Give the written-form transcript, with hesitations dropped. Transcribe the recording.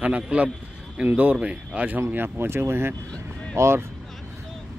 खाना क्लब इंदौर में आज हम यहाँ पहुँचे हुए हैं और।